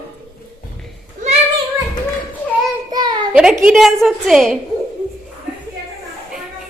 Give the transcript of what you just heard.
এটা কি ড্যান্স হচ্ছে?